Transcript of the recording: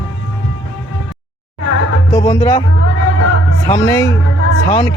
তো বন্ধুরা, সামনেই সাউন্ড।